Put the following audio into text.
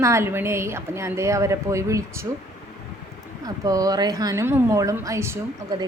4 മണിയായി. അപ്പം ഞാൻ അവരെ പോയി വിളിച്ചു. അപ്പോൾ റെഹാനും ഉമ്മോളും ഐഷും ഒക്കെ